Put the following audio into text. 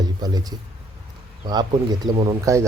भाजीपाल्याची. मग आपण घेतलं म्हणून काय झालं?